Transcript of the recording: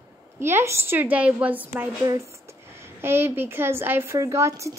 Yesterday was my birthday because I forgot to